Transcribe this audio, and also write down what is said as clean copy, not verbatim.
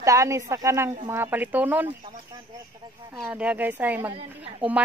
Taan sa kanang mga palitonon. Ah, diha guys ay mag uma.